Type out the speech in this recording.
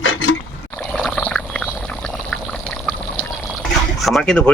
আমার কিন্তু।